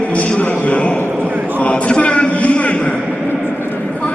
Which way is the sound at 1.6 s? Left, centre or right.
Left.